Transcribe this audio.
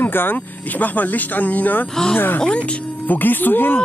Gang. Ich mach mal Licht an, Mina. Mina. Und? Wo gehst du hin?